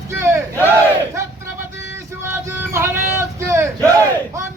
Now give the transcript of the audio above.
के Chhatrapati Shivaji Maharaj के.